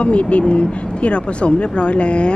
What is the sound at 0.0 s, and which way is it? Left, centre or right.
Speech, left.